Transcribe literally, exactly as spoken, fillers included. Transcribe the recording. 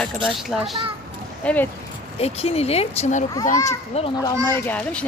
Arkadaşlar. Evet, Ekin ile Çınar okuldan çıktılar. Onları almaya geldim. Şimdi